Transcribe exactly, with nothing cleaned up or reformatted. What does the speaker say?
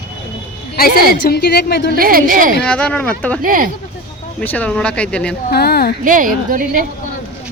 ऐसा ले झुमकी देख मैं ढूंढ रही. ಅದ ನೋಡಿ ಮತ್ತೆ ಮಿಶೋದಾಗ ನೋಡಕೈತೆ ನೀನು. हाँ. ಲೇ, ಜೋಡಿ ಲೇ.